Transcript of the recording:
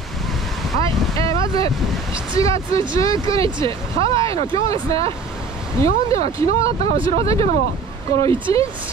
はい、まず7月19日、ハワイの今日ですね。日本では昨日だったかもしれませんけども、この1日。